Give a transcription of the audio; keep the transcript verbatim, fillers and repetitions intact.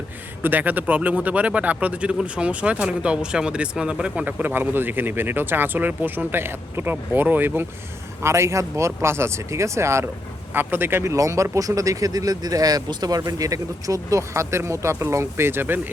একটু দেখাতে প্রবলেম হতে পারে, বাট আপনাদের যদি কোনো সমস্যা হয় তাহলে কিন্তু অবশ্যই আমাদের স্ক্রিন নাম্বারে কন্ট্যাক্ট করে ভালো মতো দেখে নেবেন। এটা হচ্ছে আঁচলের পোর্শনটা এতটা বড় এবং আড়াই হাত ভর প্লাস আছে, ঠিক আছে। আর আপনাদেরকে আমি লম্বার পোর্শনটা দেখিয়ে দিলে বুঝতে পারবেন যে এটা কিন্তু চোদ্দো হাতের মতো আপনার লং পেয়ে যাবেন।